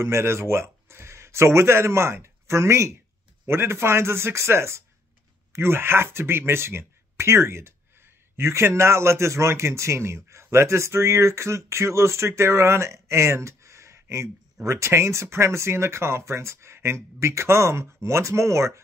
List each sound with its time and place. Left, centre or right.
0.0 s a man's voice: right